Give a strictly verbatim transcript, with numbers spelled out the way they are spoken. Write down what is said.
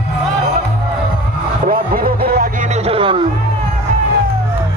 এবার ধীরে ধীরে এগিয়ে নিয়ে চলুন।